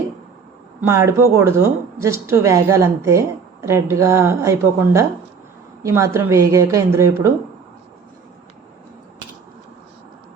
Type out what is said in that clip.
మాడిపోకూడదు, just వేగాలంతే, రెడ్గా అయిపోకుండా. ఈ మాత్రం వేగాక ఇందులో ఇప్పుడు